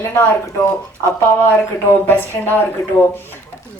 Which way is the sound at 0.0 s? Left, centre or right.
Left.